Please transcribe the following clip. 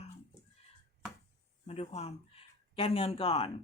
มาดูความ การเงินก่อน